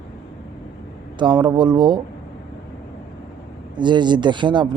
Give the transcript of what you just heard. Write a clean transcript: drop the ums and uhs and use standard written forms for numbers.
তো আমরা বলবো যে দেখেন আপনি।